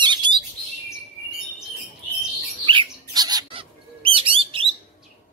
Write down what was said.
(no speech)